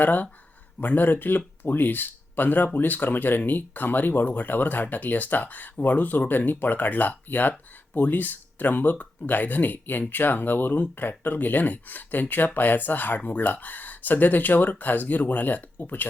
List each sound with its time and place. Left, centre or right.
0.0 s speech: left